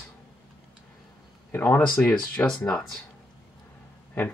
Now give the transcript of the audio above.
It honestly is just nuts. And